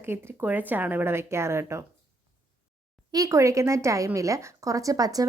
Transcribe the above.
ഇത്തിരി കുഴച്ചാണ് ഇവിടെ വെക്കാറ് കേട്ടോ. ഈ കുഴയ്ക്കുന്ന ടൈമിൽ കുറച്ച് പച്ച